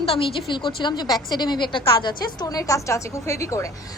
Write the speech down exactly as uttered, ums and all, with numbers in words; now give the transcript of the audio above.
আমি এই যে ফিল করছিলাম যে ব্যাক সাইডে মেবি একটা কাজ আছে, স্টোনের কাজটা আছে খুব হেভি করে।